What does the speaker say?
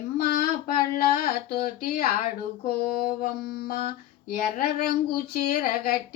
నిమ్మ పళ్ళతోటి ఆడుకోవమ్మ, ఎర్ర రంగు చీర గట్టి.